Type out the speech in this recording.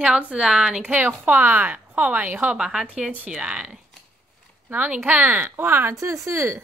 条纸啊，你可以画，画完以后把它贴起来。然后你看，哇，这是。